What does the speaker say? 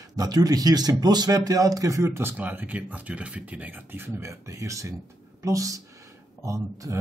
Natürlich, hier sind Pluswerte angeführt, das gleiche gilt natürlich für die negativen Werte. Hier sind Plus und